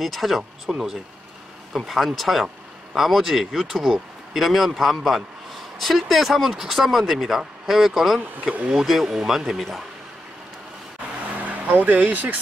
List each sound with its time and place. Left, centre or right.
0.0 s speech: centre
0.4 s speech: centre
1.7 s speech: centre
11.4 s speech: right